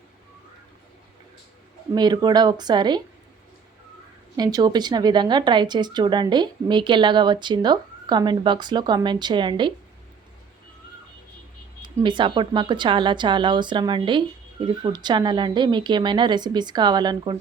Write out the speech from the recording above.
మీరు కూడా ఒకసారి నేను చూపించిన విధంగా ట్రై చేసి చూడండి. మీకు ఎలాగా వచ్చిందో కామెంట్ బాక్స్లో కామెంట్ చేయండి. మీ సపోర్ట్ మాకు చాలా చాలా అవసరం అండి. ఇది ఫుడ్ ఛానల్ అండి. మీకు ఏమైనా రెసిపీస్ కావాలనుకుంటే.